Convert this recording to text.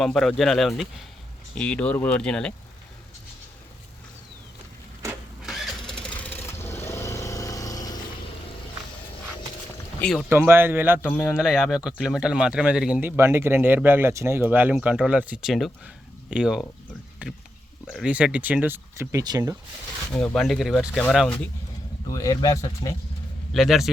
Bumper ఒరిజినలే ఉంది. ఈ door కూడా ఒరిజినలే. ఇగో 95,951 కిలోమీటర్లు మాత్రమే తిరిగింది. బండికి రెండు ఎయిర్ బ్యాగ్లు వచ్చినాయి. ఇగో వాల్యూమ్ కంట్రోలర్స్ ఇచ్చిండు. ఇగో ట్రిప్ రీసెట్ ఇచ్చిండు, ట్రిప్ ఇచ్చిండు. ఇగో బండికి రివర్స్ కెమెరా ఉంది. Two air bags వచ్చినాయి. లెదర్.